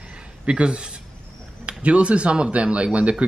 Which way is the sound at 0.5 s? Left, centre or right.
Right.